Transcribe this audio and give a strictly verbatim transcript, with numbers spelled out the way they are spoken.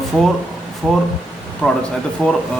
Four four products అయితే four.